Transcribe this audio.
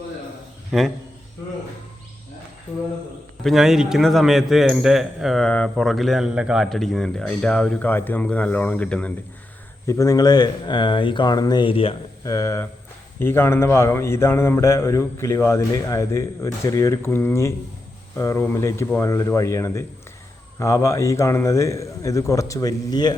ഇപ്പം ഞാൻ ഇരിക്കുന്ന സമയത്ത് എന്റെ പുറകിൽ നല്ല കാറ്റടിക്കുന്നുണ്ട്. അതിന്റെ ആ ഒരു കാറ്റ് നമുക്ക് നല്ലോണം കിട്ടുന്നുണ്ട്. ഇപ്പോൾ നിങ്ങൾ ഈ കാണുന്ന ഏരിയ, ഈ കാണുന്ന ഭാഗം, ഇതാണ് നമ്മുടെ ഒരു കിളിവാതിൽ. അതായത് ഒരു ചെറിയൊരു കുഞ്ഞ് റൂമിലേക്ക് പോകാനുള്ളൊരു വഴിയാണിത്. ഈ കാണുന്നത് ഇത് കുറച്ച് വലിയ.